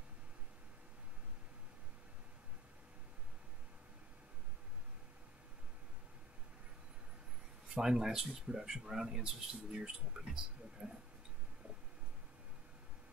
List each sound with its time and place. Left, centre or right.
7.7 s speech: centre